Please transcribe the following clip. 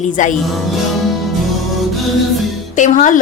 जाईल. तेव्हा.